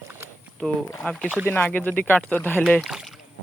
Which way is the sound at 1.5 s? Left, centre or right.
Left.